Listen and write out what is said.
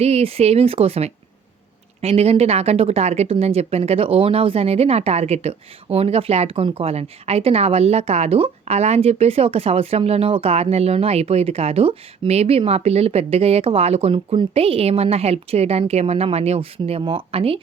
Savings కోసమే. ఎందుకంటే నాకంటూ ఒక టార్గెట్ ఉందని చెప్పాను కదా! ఓన్ హౌస్ అనేది నా టార్గెట్. ఓన్గా ఫ్లాట్ కొనుక్కోవాలని. అయితే నా వల్ల కాదు. అలా అని చెప్పేసి ఒక సంవత్సరంలోనో, ఒక 6 నెలల్లోనో అయిపోయేది కాదు. మేబీ మా పిల్లలు పెద్దగా అయ్యాక వాళ్ళు కొనుక్కుంటే ఏమన్నా హెల్ప్ చేయడానికి ఏమన్నా మనీ వస్తుందేమో అని.